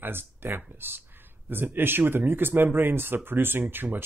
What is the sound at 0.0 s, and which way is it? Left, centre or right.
Speech, right.